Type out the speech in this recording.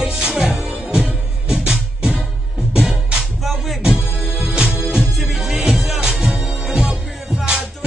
Scrap. Fuck with me. Timmy G's up. And my purified.